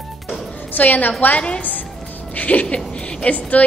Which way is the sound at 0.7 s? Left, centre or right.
Left.